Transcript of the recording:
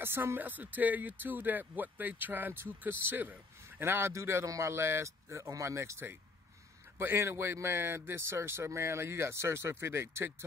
Something else to tell you too, that what they trying to consider. And I'll do that on my next tape. But anyway, man, this Sir, man, you got Sir 58 TikTok.